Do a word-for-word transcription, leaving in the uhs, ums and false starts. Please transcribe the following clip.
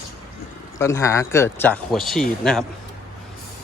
ปัญหาเกิดจากหัวฉีดนะครับ